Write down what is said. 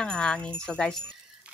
Hangin. So guys,